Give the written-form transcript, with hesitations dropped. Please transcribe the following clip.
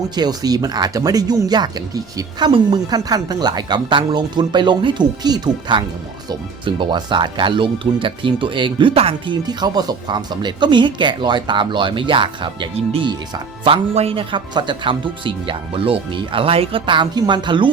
เชลซีมันอาจจะไม่ได้ยุ่งยากอย่างที่คิด ถ้ามึงมึงท่านท่านทั้งหลายกำตังลงทุนไปลงให้ถูกที่ถูกทางอย่างเหมาะสม ซึ่งประวัติศาสตร์การลงทุนจากทีมตัวเอง หรือต่างทีมที่เขาประสบความสำเร็จก็มีให้แกะรอยตามรอยไม่ยากครับ อย่าอินดี้ไอสัตว์ ฟังไว้นะครับสัจธรรมทุกสิ่งอย่างบนโลกนี้ อะไรก็ตามที่มันทะลุ